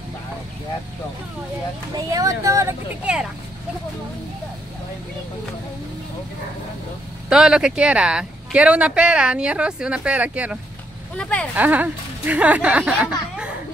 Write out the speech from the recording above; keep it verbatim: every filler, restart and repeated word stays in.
Le llevo todo lo que te quiera. Todo lo que quiera. Quiero una pera, niña Rosy, una pera quiero. ¿Una pera? Ajá.